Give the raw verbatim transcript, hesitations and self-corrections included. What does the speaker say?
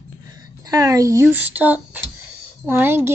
Now are you stuck? Well, I ain't